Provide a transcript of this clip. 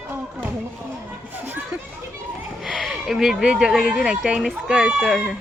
I-video lagi dyan, nag-Chinese garter.